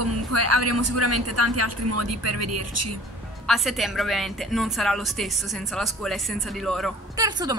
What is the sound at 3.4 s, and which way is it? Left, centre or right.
A woman's voice, centre.